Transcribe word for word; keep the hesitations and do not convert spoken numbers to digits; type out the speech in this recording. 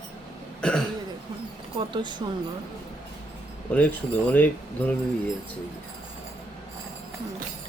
এই যে দেখুন কত সুন্দর। অনেক সুন্দর, অনেক ধরনের ইয়ে আছে। হুম।